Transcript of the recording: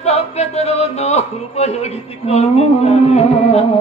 ಸಭ್ಯತನವನ್ನು ಉಪಯೋಗಿಸಿಕೊಳ್ಳುತ್ತಿದ್ದಾರೆ.